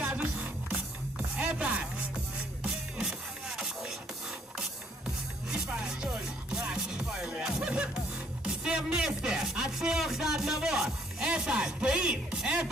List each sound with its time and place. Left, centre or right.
0.0 s music: centre
3.0 s music: centre
5.5 s music: centre